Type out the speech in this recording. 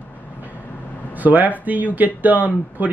So after you get done putting